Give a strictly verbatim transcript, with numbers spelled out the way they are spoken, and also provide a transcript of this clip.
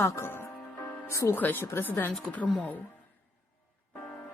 Плакала, слухаючи президентську промову.